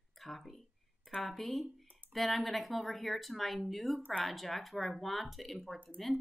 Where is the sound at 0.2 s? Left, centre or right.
Centre.